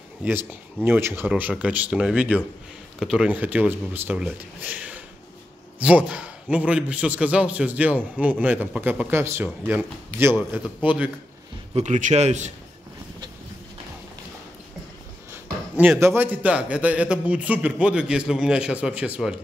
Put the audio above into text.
Есть не очень хорошее качественное видео, которое не хотелось бы выставлять. Вот. Ну, вроде бы все сказал, все сделал. Ну, на этом пока-пока все. Я делаю этот подвиг, выключаюсь. Нет, давайте так. Это будет супер подвиг, если вы меня сейчас вообще свалите.